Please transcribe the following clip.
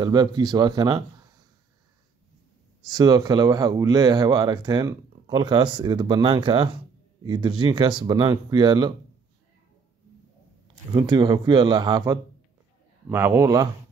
Albaabkiisa waa kana. Sidoo kale waxa uu leeyahay, waa aragteen qolkaas irid banaanka ah iyo darjiinkaas banaanka ku yaalo. Runtii wuxuu ku yaalaa xaafad macquul ah.